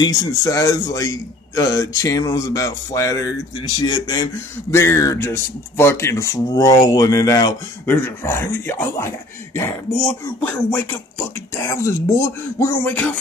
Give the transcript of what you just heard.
Decent size, like, channels about flat earth and shit, man. They're just fucking rolling it out. They're just like, oh my God, yeah, boy, we're gonna wake up fucking thousands, boy. We're gonna wake up.